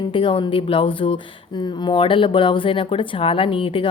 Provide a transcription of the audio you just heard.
ఉంది blouse. Model blouse అయినా కూడా చాలా నీట్గా.